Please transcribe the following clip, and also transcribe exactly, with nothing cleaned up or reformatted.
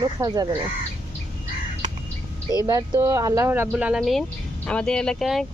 খাওয়া যাবে না। এবার তো আল্লাহ রাব্বুল আলামিন আমাদের এলাকায়।